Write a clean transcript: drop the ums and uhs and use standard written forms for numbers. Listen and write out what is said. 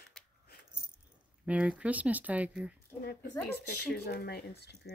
Merry Christmas, Tiger. Can I put these pictures on my Instagram?